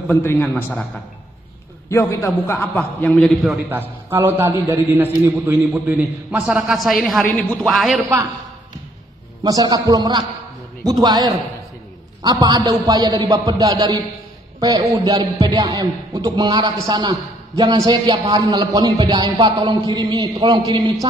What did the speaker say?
Kepentingan masyarakat. Yuk kita buka apa yang menjadi prioritas. Kalau tadi dari dinas ini butuh ini, butuh ini. Masyarakat saya ini hari ini butuh air, Pak. Masyarakat Pulau Merak butuh air. Apa ada upaya dari Bapeda, dari PU, dari PDAM untuk mengarah ke sana? Jangan saya tiap hari nelponin PDAM, Pak, tolong kirim ini, tolong kirim ini.